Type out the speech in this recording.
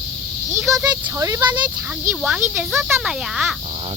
이것의 절반을 자기 왕이 됐었단 말이야. 아.